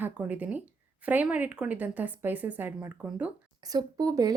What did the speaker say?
ಹಾಕ್ಕೊಂಡಿದ್ದೀನಿ. Fry ಮಾಡಿಟ್ಕೊಂಡಿದ್ದಂಥ spices add ಮಾಡಿಕೊಂಡು ಸೊಪ್ಪು ಬೇಳೆ.